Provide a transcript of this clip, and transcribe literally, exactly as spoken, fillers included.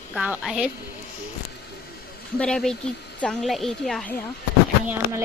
गाव आहेत. बऱ्यापैकी चांगला एरिया आहे हा आणि आम्हाला.